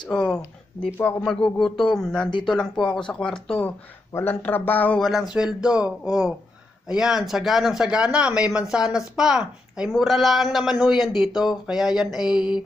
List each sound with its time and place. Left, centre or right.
0.1 s speech: centre
4.1 s speech: left
4.9 s speech: centre
5.3 s speech: centre